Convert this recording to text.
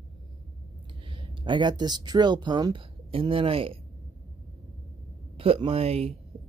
I got this drill pump, and then I put my